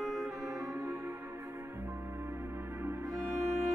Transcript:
(no speech)